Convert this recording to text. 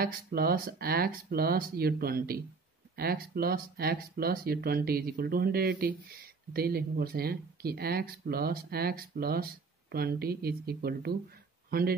X plus x plus yo 20, x plus x plus yo 20 is equal to 180। त्यही लेख्नुपर्छ यहाँ कि x plus x plus 20 is equal to 100।